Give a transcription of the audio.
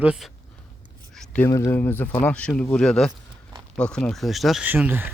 Şu demirlerimizi falan. Şimdi buraya da bakın arkadaşlar. Şimdi.